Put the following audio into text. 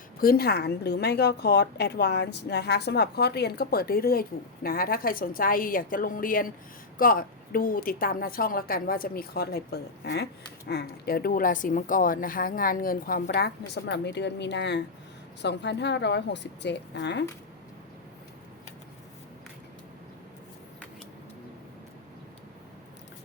พื้นฐานหรือไม่ก็คอร์ส Advanced นะคะสำหรับคอร์สเรียนก็เปิดเรื่อยๆอยู่นะคะถ้าใครสนใจอยากจะลงเรียนก็ดูติดตามหน้าช่องแล้วกันว่าจะมีคอร์สอะไรเปิดนะ เดี๋ยวดูราศีมังกรนะคะ งานเงินความรักสำหรับในเดือนมีนา 2567 นะ